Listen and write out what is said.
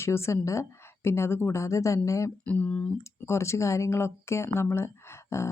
Issues ഉണ്ട്. പിന്നെ അത് കൂടാതെ തന്നെ കുറച്ച് കാര്യങ്ങളൊക്കെ നമ്മൾ.